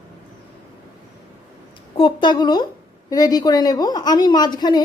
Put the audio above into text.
কোপ্তাগুলো ready করে নেব। আমি মাঝখানে